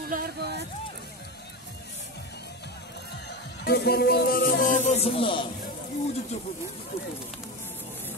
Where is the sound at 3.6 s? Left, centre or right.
Left.